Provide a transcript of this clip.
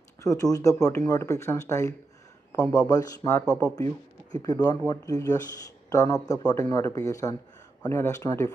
So choose the floating notification style from Bubble Smart Popup View. If you don't want, you just turn off the floating notification on your S24.